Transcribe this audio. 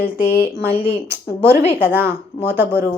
వెళ్తే మళ్ళీ బరువే కదా, మోత బరువు.